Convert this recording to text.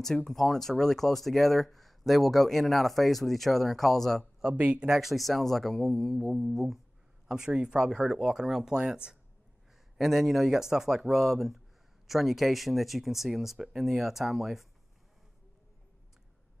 Two components are really close together, they will go in and out of phase with each other and cause a beat. It actually sounds like a woom, woom, woom. I'm sure you've probably heard it walking around plants. And then, you know, you got stuff like rub and truncation that you can see in the time wave.